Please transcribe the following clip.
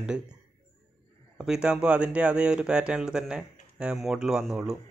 അപ്പോൾ ഇതാകുമ്പോൾ അതിന്റെ അതേ ഒരു പാറ്റേണിൽ തന്നെ മോഡൽ വന്നോളൂ.